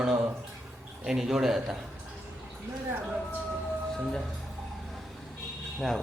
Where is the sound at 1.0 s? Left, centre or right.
Centre.